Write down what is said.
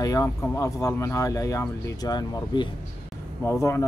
أيامكم أفضل من هاي الأيام اللي جاي نمر بيها. موضوعنا.